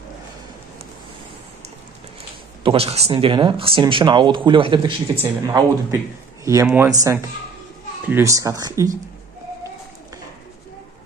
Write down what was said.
Donc اش خصني ندير هنا؟ خصني نمشي نعوض كل وحده بداكشي اللي كتساوي. نعوض b هي moins 5 plus 4 i.